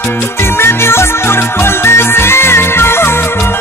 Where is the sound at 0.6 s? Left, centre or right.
Left.